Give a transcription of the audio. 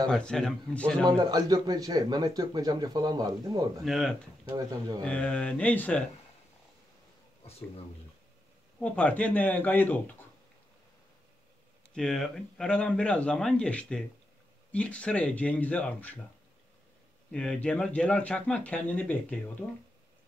Selam. O zamanlar Ali Dökme Mehmet Dökmeci amca falan vardı değil mi orada? Evet. Mehmet amca vardı. Neyse Asıl amca. O partiye ne kayıt olduk. Aradan biraz zaman geçti. İlk sıraya Cengiz'i almışlar. Celal Çakmak kendini bekliyordu.